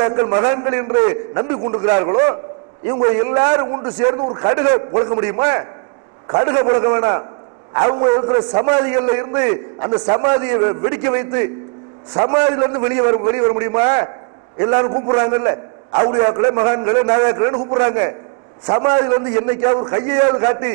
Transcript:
மகான்கள் என்று நம்பிக்கொண்டிருக்கிறார்களோ, இவங்க எல்லாரும் ஒன்று சேர்ந்து ஒரு கடுகை புழக்க முடியுமா? கடுகை புழக்க வேணாம். அவங்க இருக்கிற சமாதிகள்ல இருந்து அந்த சமாதியை வெடிக்க வைத்து சமாதியிலிருந்து வெளியே வர முடியுமா? எல்லாரும் கூப்பிடுறாங்கல்ல, அவுலியாக்களே மகான்களே நாயாக்களேன்னு கூப்பிடுறாங்க. சமாதியிலிருந்து என்னைக்காவது ஒரு கையையாவது காட்டி.